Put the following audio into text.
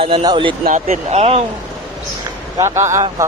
Na ulit natin. Oh.